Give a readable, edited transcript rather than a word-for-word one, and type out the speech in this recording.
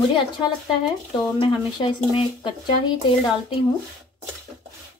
मुझे अच्छा लगता है तो मैं हमेशा इसमें कच्चा ही तेल डालती हूँ।